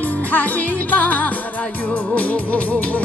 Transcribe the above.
하지 말아요.